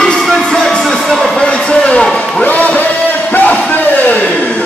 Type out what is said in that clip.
Houston, Texas, number 42, Robert Gaffney.